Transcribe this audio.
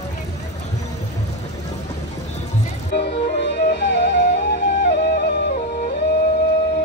(no speech)